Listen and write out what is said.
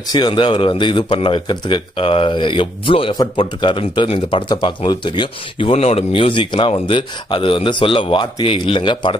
வந்து அவர் வந்து இது பண்ண வைக்கிறதுக்கு எவ்வளோ எஃபர்ட் போட்டிருக்காருன்ட்டு இந்த படத்தை பார்க்கும்போது தெரியும். யுவனோட மியூசிக்னா வந்து அது வந்து சொல்ல வார்த்தையே இல்லைங்க. படத்தை.